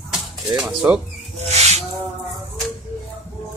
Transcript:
Oke, masuk.